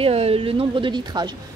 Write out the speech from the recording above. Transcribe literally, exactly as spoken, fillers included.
Euh, le nombre de litrages.